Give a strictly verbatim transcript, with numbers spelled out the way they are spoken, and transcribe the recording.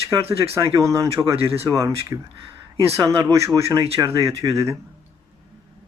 Çıkartacak, sanki onların çok acelesi varmış gibi. İnsanlar boşu boşuna içeride yatıyor dedim.